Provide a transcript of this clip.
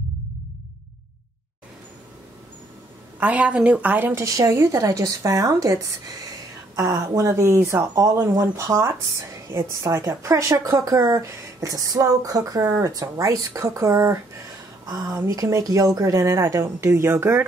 I have a new item to show you that I just found. It's one of these all-in-one pots. It's like a pressure cooker, it's a slow cooker, it's a rice cooker. You can make yogurt in it. I don't do yogurt.